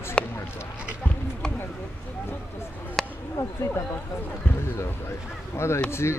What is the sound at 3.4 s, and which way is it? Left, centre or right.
Speech, left.